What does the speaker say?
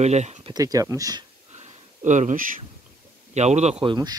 Böyle petek yapmış. Örmüş. Yavru da koymuş.